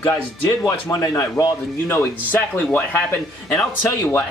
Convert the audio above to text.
Guys did watch Monday Night Raw, then you know exactly what happened, and I'll tell you what